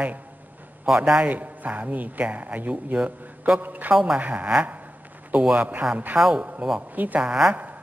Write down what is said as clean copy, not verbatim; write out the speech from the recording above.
เพราะได้สามีแก่อายุเยอะก็เข้ามาหา ตัวพราหมณ์เฒ่ามาบอกพี่จ๋า